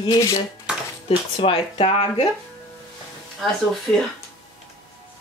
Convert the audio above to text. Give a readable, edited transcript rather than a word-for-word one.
Jede 2 Tage. Also für